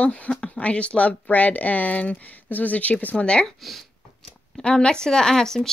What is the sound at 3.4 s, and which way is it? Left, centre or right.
Speech, centre.